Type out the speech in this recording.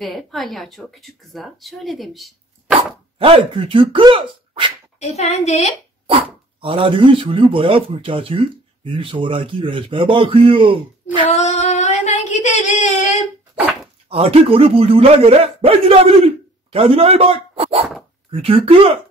Ve palyaço küçük kıza şöyle demiş. Hey küçük kız! Efendim? Aradığın sulu boya fırçası bir sonraki resme bakıyor. Ya hemen gidelim. Artık onu bulduğuna göre ben gidebilirim. Kendine iyi bak. Küçük kız.